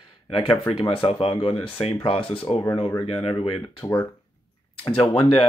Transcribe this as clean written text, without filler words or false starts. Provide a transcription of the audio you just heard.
And I kept freaking myself out and going through the same process over and over again every way to work. Until one day